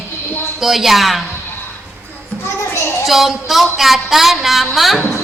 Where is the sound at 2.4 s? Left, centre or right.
Left.